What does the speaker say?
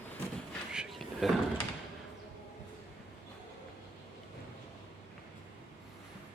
Bu şekilde.